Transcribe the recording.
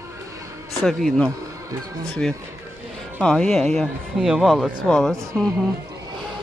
Савино цвет. А, yeah, wallets, wallets. Угу.